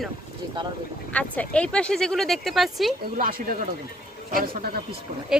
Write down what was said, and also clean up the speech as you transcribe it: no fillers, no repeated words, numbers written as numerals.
জি, colour ভিন্ন। আচ্ছা, এই পাশে যেগুলো দেখতে পাচ্ছি এগুলো 80 টাকা ডজন, 650 টাকা পিস পড়ে।